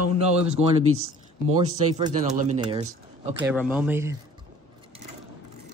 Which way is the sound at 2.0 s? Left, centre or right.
Right.